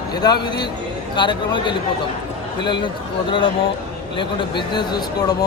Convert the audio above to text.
యథావిధి కార్యక్రమాలకు వెళ్ళిపోతాం. పిల్లల్ని వదలడమో లేకుంటే బిజినెస్ చూసుకోవడమో.